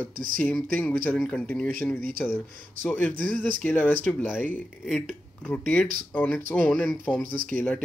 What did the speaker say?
The same thing, which are in continuation with each other. So if this is the scala vestibuli, it rotates on its own and forms the scala